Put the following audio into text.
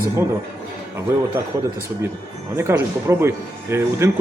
Секунду, а ви отак ходите свобідно. Вони кажуть, попробуй один.